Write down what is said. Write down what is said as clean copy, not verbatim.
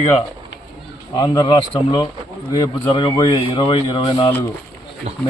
ఆంధ్ర రాష్ట్రంలో రేపు జరగబోయే 2024.